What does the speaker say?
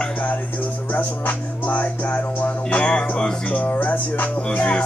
I gotta use the restroom. Like I don't wanna Yeah, Uzi. Caress you. Uzi is